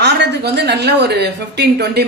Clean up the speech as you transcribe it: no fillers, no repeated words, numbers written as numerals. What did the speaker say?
ஆறுறதுக்கு வந்து நல்லா ஒரு 15-20.